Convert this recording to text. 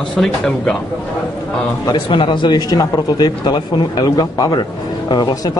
Panasonic Eluga. A tady jsme narazili ještě na prototyp telefonu Eluga Power. Vlastně ta